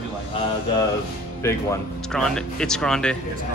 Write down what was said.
The big one. It's grande. It's grande.